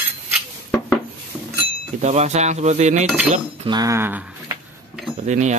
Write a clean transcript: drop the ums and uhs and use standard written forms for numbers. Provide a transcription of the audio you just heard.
Kita pasang seperti ini, jelek. Nah, seperti ini ya.